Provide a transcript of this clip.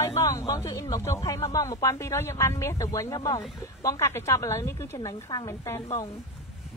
បងបងជួយ inbox ចូល page មកបង1200យើងបានមាសទៅវិញណាបងបងកាត់កញ្ចប់ឥឡូវនេះគឺចំណេញខ្លាំងមែនតើបង។